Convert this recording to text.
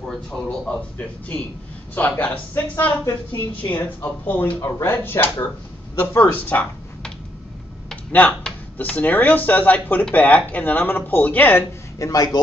For a total of 15. So I've got a 6 out of 15 chance of pulling a red checker the first time. Now, the scenario says I put it back and then I'm going to pull again, and my goal